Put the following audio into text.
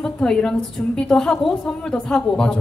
부터 일어나서 준비도 하고 선물도 사고. 맞아.